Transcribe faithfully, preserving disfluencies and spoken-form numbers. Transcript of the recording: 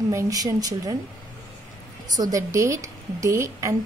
Mention, children. So the date, day and